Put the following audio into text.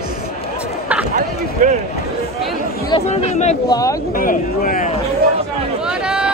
I think you could. You guys want to be in my vlog? No way. What up?